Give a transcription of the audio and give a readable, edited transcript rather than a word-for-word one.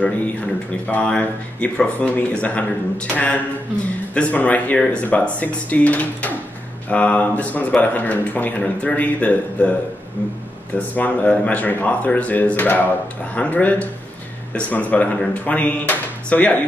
125. I Profumi is 110. This one right here is about 60. This one's about 120, 130. This one, Imaginary Authors, is about 100. This one's about 120. So yeah, you